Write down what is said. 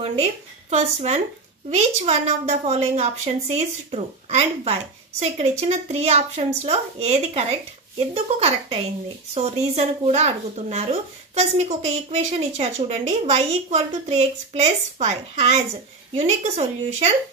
First one, which one of the following options is true and why? So ఇక్కడ ఇచ్చిన three ఆప్షన్స్లో ఏది correct, ఎందుకు correct అయింది, సో రీజన్ కూడా అడుగుతున్నారు. ఫస్ట్ మీకు ఒక ఈక్వేషన్ ఇచ్చారు చూడండి, y equal to 3x plus 5 has unique solution.